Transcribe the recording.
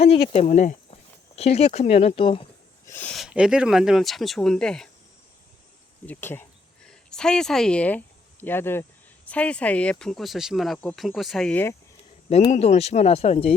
산이기 때문에 길게 크면은 또 애대로 만들면 참 좋은데, 이렇게 사이사이에 야들 사이사이에 분꽃을 심어놨고 분꽃 사이에 맥문동을 심어놔서 이제.